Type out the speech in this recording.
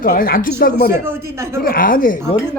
아니 안 춥다고 말이야. 추울 새가 어디 있나요? 그래 아니 열이.